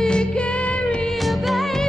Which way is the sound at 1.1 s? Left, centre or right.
Centre.